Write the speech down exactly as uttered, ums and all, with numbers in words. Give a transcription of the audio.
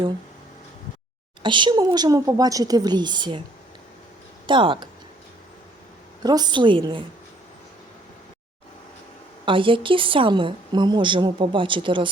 А що ми можемо побачити в лісі? Так, рослини. А які саме ми можемо побачити рослини?